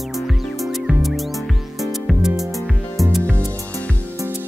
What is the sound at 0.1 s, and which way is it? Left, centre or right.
Music, centre.